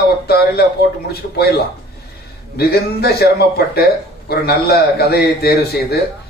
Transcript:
ஒத்தாரில் போட்டு முடிச்சுட்டு போயிடலாம். மிகுந்த சிரமப்பட்டு ஒரு நல்ல கதையை தேர்வு செய்து.